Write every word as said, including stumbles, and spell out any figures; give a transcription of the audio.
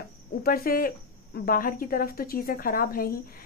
ऊपर से बाहर की तरफ तो चीज़ें ख़राब हैं ही।